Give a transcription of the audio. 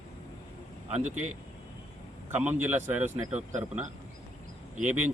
అందుకే ఖమ్మం జిల్లా స్వేరోస్ నెట్వర్క్ తరపున ఏబిఎన్.